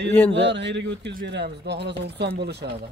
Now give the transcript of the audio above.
Endi Bor, xayriga o'tkazib beramiz. Xudo xohlasa xursand bo'lishadi.